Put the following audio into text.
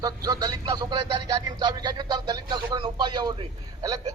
તો જો દલિતના છોકરાએ તારી ગાડીની ચાવી કાઢી, તારા દલિતના છોકરાને ઉપાડી આવવો જોઈએ. એટલે.